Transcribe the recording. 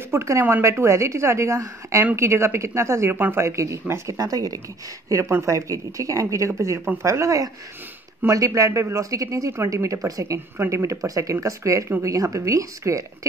Put करें 1/2 as it is आ जाएगा। M की जगह पे कितना था 0.5 kg, मास कितना था ये देखिए 0.5 kg, ठीक है। एम की जगह पे 0.5 लगाया, multiplied by velocity कितनी थी 20 metre per second, 20 metre per second का स्क्वायर, क्योंकि यहाँ पे we square है, ठीक।